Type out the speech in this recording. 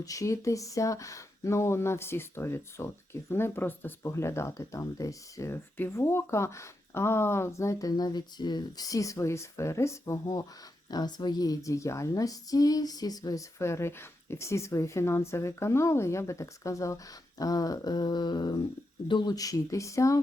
Вчитися, ну, на всі 100%. Не просто споглядати там десь в півока, а, знаєте, навіть всі свої сфери своєї діяльності, всі свої сфери, всі свої фінансові канали, я би так сказала, долучитися.